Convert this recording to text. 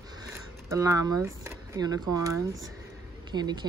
The llamas, unicorns, candy.